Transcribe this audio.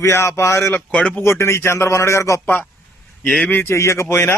వ్యాపారుల కడుపు కొట్టిన ఈ చంద్రబాబు నాయుడు గారు గొప్ప. ఏమీ చెయ్యకపోయినా.